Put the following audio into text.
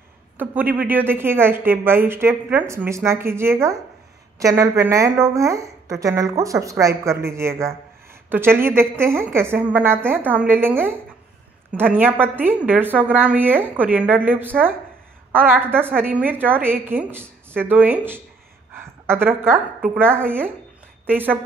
तो पूरी वीडियो देखिएगा step by step friends, miss ना कीजिएगा। चैनल पे नए लोग हैं तो चैनल को सब्सक्राइब कर लीजिएगा। तो चलिए देखते हैं कैसे हम बनाते हैं। तो हम ले लेंगे धनिया पत्ती 150 ग्राम, ये कोरिएंडर लीव्स है, और 8-10 हरी मिर्च और 1 इंच से 2 इंच अदरक का टुकड़ा है ये। तो ये सब।